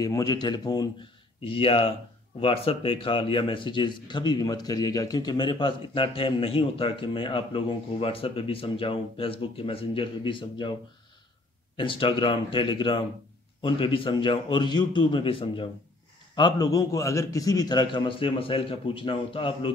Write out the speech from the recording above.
मुझे टेलीफोन या व्हाट्सएप पे कॉल या मैसेजेस कभी भी मत करिएगा, क्योंकि मेरे पास इतना टाइम नहीं होता कि मैं आप लोगों को व्हाट्सएप पे भी समझाऊं, फेसबुक के मैसेंजर पे भी समझाऊं, इंस्टाग्राम, टेलीग्राम उन पे भी समझाऊं और यूट्यूब में भी समझाऊं। आप लोगों को अगर किसी भी तरह का मसले मसाइल का पूछना हो तो आप लोग।